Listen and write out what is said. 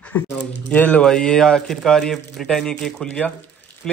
ये लो भाई, ये आखिरकार ये ब्रिटानिया केक खुल गया।